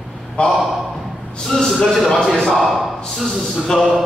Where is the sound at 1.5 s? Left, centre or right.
Centre.